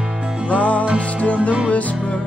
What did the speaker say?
Lost in the whisper.